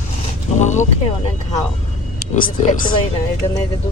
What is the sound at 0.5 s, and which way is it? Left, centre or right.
Speech, left.